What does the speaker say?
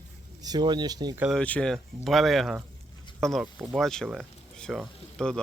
Сьогоднішній, короче, барига. Станок побачили, все, продав.